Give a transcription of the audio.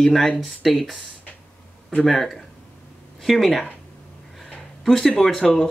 United States of America. Hear me now. Boosted Boards Ho.